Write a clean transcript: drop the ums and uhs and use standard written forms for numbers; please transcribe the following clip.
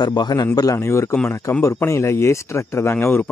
சார்பாக நண்பர்கள் அனைவருக்கும் வணக்கம். விற்பனையில் ஏஸ் டிராக்டர் தாங்க.